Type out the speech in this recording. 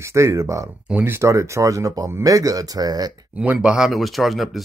Stated about him. When he started charging up a mega attack, when Bahamut was charging up this